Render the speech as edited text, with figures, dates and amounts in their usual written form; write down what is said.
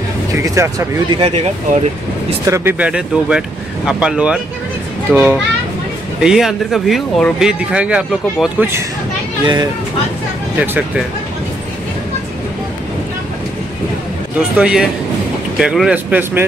खिड़की से अच्छा व्यू दिखाई देगा। और इस तरफ भी बेड है, दो bed, upper lower. तो यही है अंदर का व्यू, और भी दिखाएंगे आप लोग को बहुत कुछ। ये देख सकते हैं दोस्तों, ये बेंगलुरु एक्सप्रेस में।